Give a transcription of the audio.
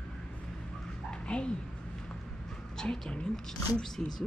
Hey! Check, il y en a une qui couvre ses œufs.